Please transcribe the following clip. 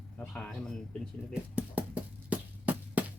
แล้วผ่าให้มันเป็นชิ้นเล็กๆ